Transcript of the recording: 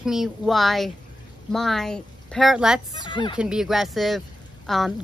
Me why my parrotlets, who can be aggressive,